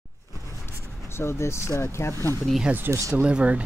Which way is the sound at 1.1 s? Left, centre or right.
Left.